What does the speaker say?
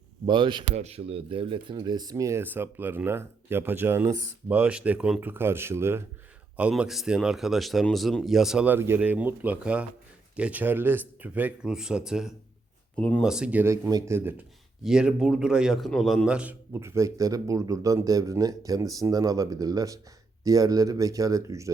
Bağış karşılığı devletin resmi hesaplarına yapacağınız bağış dekontu karşılığı almak isteyen arkadaşlarımızın yasalar gereği mutlaka geçerli tüfek ruhsatı bulunması gerekmektedir. Yeri Burdur'a yakın olanlar bu tüfekleri Burdur'dan devrini kendisinden alabilirler. Diğerleri vekalet ücreti.